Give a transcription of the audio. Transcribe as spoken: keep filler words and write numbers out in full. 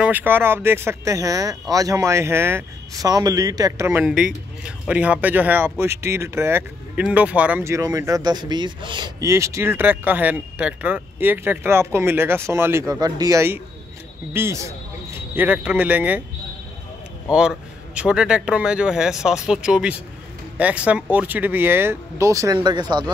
नमस्कार, आप देख सकते हैं आज हम आए हैं शामली ट्रैक्टर मंडी और यहाँ पे जो है आपको steel track Indo farm zero metre दस बीस, ये स्टील ट्रैक का है ट्रैक्टर। एक ट्रैक्टर आपको मिलेगा सोनालिका का डी I बीस, ये ट्रैक्टर मिलेंगे। और छोटे ट्रैक्टरों में जो है सात सौ चौबीस एक्सएम ऑर्चिड भी है दो सिलेंडर के साथ में।